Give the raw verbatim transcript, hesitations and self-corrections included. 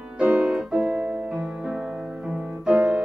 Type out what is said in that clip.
(no speech)